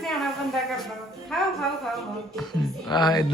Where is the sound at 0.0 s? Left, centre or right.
Centre.